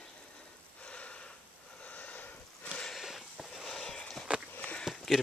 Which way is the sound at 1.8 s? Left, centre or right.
Left.